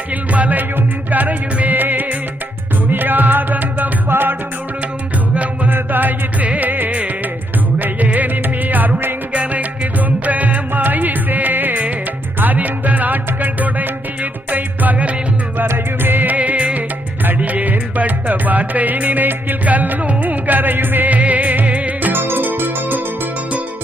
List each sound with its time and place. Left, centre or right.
0.1 s music: right
4.1 s music: right
5.7 s music: right
15.5 s music: right
22.1 s music: right